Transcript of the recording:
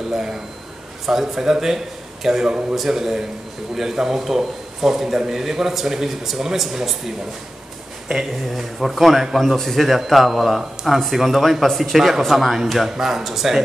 Fai da te, che aveva comunque sia delle peculiarità molto forti in termini di decorazione, quindi secondo me è stato uno stimolo. E Forcone quando si siede a tavola, anzi quando va in pasticceria, cosa mangia? Mangia sempre.